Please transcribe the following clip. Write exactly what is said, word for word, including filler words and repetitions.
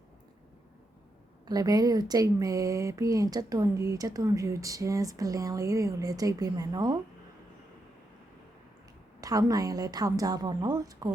ကလဘဲတွေကိုကြိတ်မယ်ပြီးရင်ကြက်သွန်ကြီးကြက်သွန်ဖြူချင်းပလင်လေးတွေကိုလည်းကြိတ်ပေးမယ်နော်။ထောင်းနိုင်ရင်လည်းထောင်းကြပါတော့ကို။